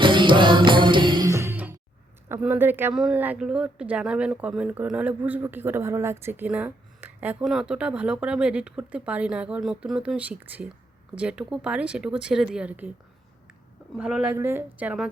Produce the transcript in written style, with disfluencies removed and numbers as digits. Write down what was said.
আপনাদের কেমন লাগলো একটু জানাবেন কমেন্ট করে, নাহলে বুঝবো কী করে ভালো লাগছে কি না। এখন অতটা ভালো করে আমি এডিট করতে পারি না, এখন নতুন নতুন শিখছি, যেটুকু পারি সেটুকু ছেড়ে দিই আর কি। ভালো লাগলে আমার।